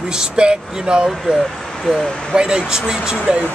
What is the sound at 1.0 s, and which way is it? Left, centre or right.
Speech, centre.